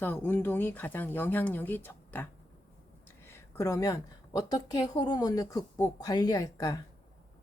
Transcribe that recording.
운동이 가장 영향력이 적다. 그러면 어떻게 호르몬을 극복 관리할까?